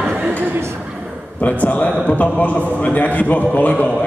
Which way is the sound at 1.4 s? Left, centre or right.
Left.